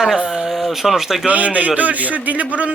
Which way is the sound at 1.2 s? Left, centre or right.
Right.